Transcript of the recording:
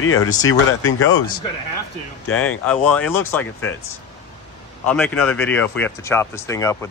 Video to see where that thing goes. I'm gonna have to. Dang. Well, it looks like it fits. I'll make another video if we have to chop this thing up with.